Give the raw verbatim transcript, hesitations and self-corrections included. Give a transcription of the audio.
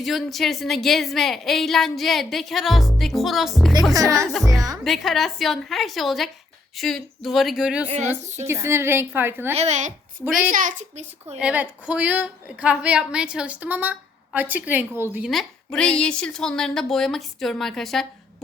Videonun içerisinde gezme, eğlence, dekoras, dekoras, Dekorasyon. dekorasyon her şey olacak. Şu duvarı görüyorsunuz. Evet, şurada. İkisinin renk farkını. Evet. Burayı- Beşi açık, beşi koyu. Evet, koyu kahve yapmaya çalıştım ama açık renk oldu yine. Burayı Evet. yeşil tonlarında boyamak istiyorum arkadaşlar.